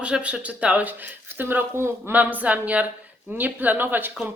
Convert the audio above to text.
Dobrze przeczytałeś. W tym roku mam zamiar nie planować.